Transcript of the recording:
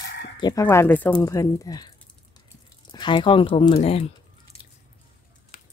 เก็บผักหวานไปส่งเพิ่นจ้ะ ขายของถมมื้อแลง